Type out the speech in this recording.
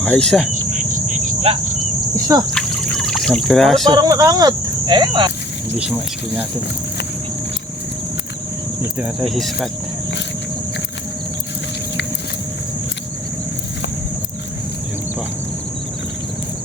Ay, isa. Isa. Isang piraso. Parang nakangat. Eh, Hindi siya ma-screen natin. Oh. Dito na tayo sa spot. Yun po.